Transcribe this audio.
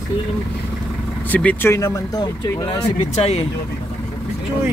Si Bitchoy naman to. Wala si Bitchay eh. Bitchoy.